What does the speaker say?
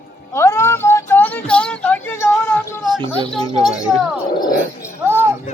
अरे मैं चाली चाली थाकी जाऊँ ना। सिंगम मिंगम। हाँ।